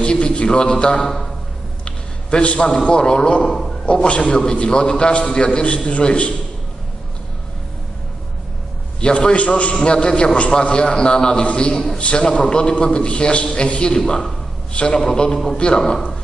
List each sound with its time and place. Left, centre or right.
0.0 s a man's voice: left
1.0 s a man's voice: centre
1.9 s a sound: left
2.9 s a man's voice: left
3.4 s a sound: centre
3.8 s a man's voice: left
9.0 s a man's voice: left
9.8 s a man's voice: left
14.7 s a man's voice: left
15.1 s a man's voice: left
15.5 s a man's voice: left